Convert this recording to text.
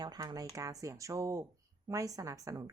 วทางในการเสี่ยงโชค ไม่สนับสนุน